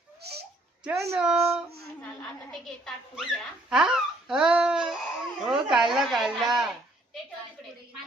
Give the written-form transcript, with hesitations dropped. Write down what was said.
चलो. आता ते घे, ताट पुढे घ्या. हा हो, काढला काढला. ते ठेव तिकडे.